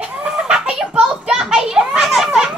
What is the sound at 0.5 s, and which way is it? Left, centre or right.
Children playing, right.